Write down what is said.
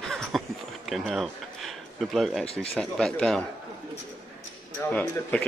Fucking hell. The bloke actually sat back down. Look, look at